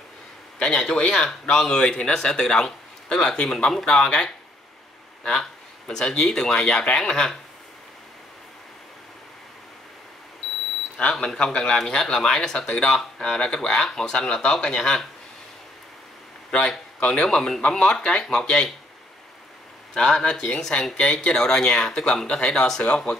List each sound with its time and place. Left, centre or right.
0.6 s speech: centre
11.0 s speech: centre
16.5 s speech: left
19.9 s speech: centre
20.9 s speech: left